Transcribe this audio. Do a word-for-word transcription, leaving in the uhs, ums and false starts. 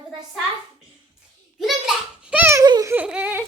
Arkadaşlar. Güle güle.